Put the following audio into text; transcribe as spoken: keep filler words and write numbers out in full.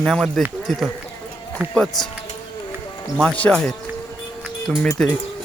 पाण्यामध्ये तिथं खूपच मासे आहेत. तुम्ही ते.